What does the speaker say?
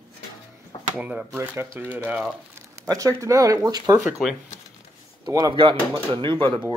The one that I bricked, I threw it out. I checked it out. It works perfectly. The one I've got in the new motherboard.